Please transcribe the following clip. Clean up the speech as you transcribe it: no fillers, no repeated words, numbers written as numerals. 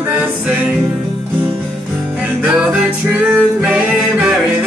The same. And though the truth may vary,